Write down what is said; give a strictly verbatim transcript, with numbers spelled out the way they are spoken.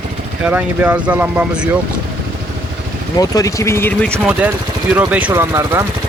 Herhangi bir arıza lambamız yok. Motor iki bin yirmi üç model, Euro beş olanlardan.